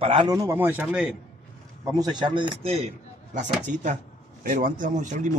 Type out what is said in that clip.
Prepararlo, ¿no? Vamos a echarle la salsita. Pero antes vamos a echar un limón.